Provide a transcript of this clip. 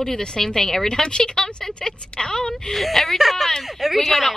We'll do the same thing every time she comes into town. Every time we go to